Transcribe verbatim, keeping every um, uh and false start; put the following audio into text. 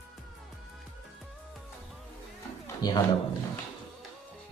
यहाँ दबा देना।